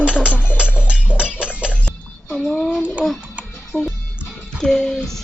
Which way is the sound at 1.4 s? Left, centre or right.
Centre.